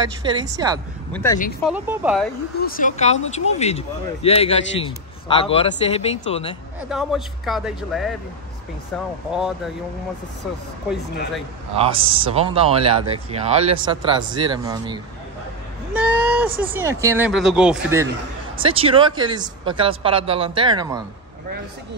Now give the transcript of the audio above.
Diferenciado. Muita gente falou bobagem do seu carro no último vídeo. E aí, gatinho? Agora você arrebentou, né? É, dá uma modificada aí de leve, suspensão, roda e algumas dessas coisinhas aí. Nossa, vamos dar uma olhada aqui. Olha essa traseira, meu amigo. Nossa senhora, quem lembra do Golf dele? Você tirou aquelas paradas da lanterna, mano? É o seguinte.